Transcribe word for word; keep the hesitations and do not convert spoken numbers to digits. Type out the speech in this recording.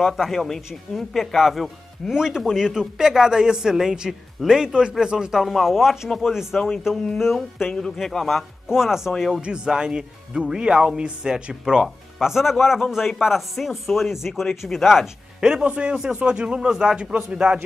Tá realmente impecável, muito bonito, pegada excelente, leitor de pressão digital numa ótima posição, então não tenho do que reclamar com relação aí ao design do Realme sete Pro. Passando agora, vamos aí para sensores e conectividade. Ele possui um sensor de luminosidade e proximidade.